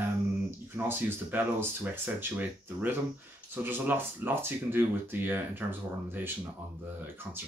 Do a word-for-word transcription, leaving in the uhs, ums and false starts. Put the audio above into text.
Um, you can also use the bellows to accentuate the rhythm. So there's a lot, lots you can do with the uh, in terms of ornamentation on the concert.